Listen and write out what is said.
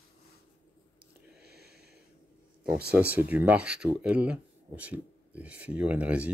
Donc ça, c'est du March to Hell aussi, des figurines résine.